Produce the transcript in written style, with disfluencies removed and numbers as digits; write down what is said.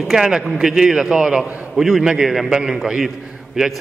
Kell nekünk egy élet arra, hogy úgy megérjen bennünk a hit, hogy egyszer.